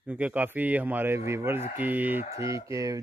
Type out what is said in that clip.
क्योंकि काफ़ी हमारे व्यूवर्स की थी कि।